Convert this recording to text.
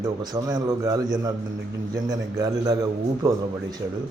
ఒక సమయంలో గాలి జనార్దన్ రెడ్డి నిజంగానే గాలిలాగా ఊపి వదలబడేశాడు.